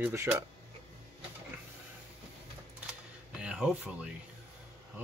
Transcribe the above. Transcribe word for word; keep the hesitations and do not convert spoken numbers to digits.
Give it a shot. And hopefully,